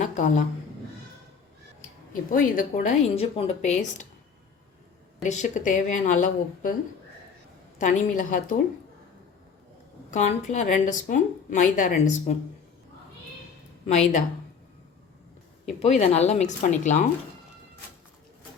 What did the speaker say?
காளான். இப்போது இது கூட இஞ்சி பூண்டு பேஸ்ட், டிஷ்ஷுக்கு தேவையான அளவு உப்பு, தனி மிளகாத்தூள், கார்ன்ஃப்ளவர் 2 ஸ்பூன், மைதா 2 ஸ்பூன் மைதா. இப்போது இதை நல்லா மிக்ஸ் பண்ணிக்கலாம்.